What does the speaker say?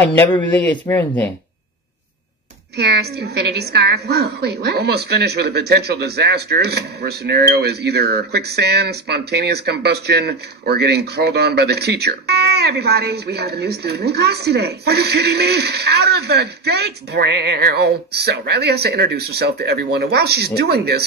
I never really experienced it. Pierced infinity scarf. Whoa, wait, what? Almost finished with the potential disasters. Worst scenario is either quicksand, spontaneous combustion, or getting called on by the teacher. Hey, everybody, we have a new student in class today. Are you kidding me? Out of the gate? So Riley has to introduce herself to everyone, and while she's doing this,